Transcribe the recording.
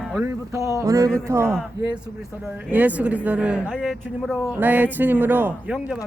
오늘부터 오늘부터 예수 그리스도를 예수 그리스도를 나의 주님으로 나의 주님으로 영접합니다.